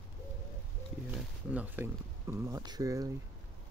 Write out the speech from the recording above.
Yeah, nothing much really.